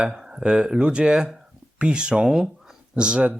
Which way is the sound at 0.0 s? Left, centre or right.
Centre.